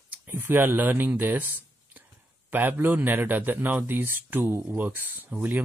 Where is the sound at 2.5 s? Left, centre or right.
Right.